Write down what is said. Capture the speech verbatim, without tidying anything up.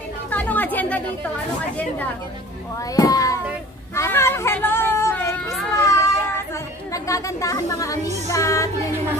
Anong agenda dito? Anong agenda? O, ayan. Hi, hi, hello! Merry Christmas! Naggagandahan mga amiga. Tingnan nyo naman.